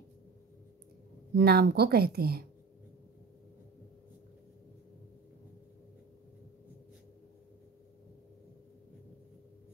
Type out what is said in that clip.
नाम को कहते हैं।